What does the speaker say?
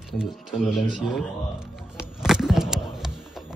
Turn the lens here.